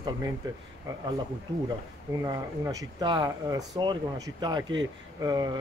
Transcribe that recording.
Alla cultura, una città storica, una città che